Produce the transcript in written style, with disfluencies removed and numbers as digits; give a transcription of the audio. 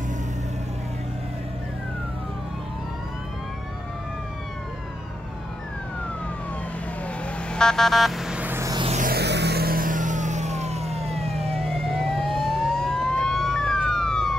(no speech)